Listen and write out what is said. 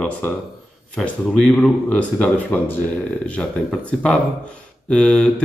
Nossa Festa do Livro, a Cidália Fernandes já tem participado.